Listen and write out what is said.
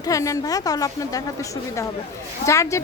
উঠায় নেন ভাইয়া, তাহলে আপনার দেখাতে সুবিধা হবে। যার যেটা।